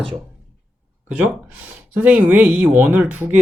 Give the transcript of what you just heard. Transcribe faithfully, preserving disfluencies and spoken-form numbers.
그죠? 선생님, 왜 이 원을 두 개